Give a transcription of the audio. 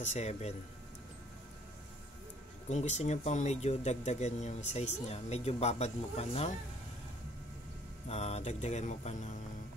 7. Kung gusto nyo pang medyo dagdagan yung size niya, medyo babad mo pa ng dagdagan mo pa ng.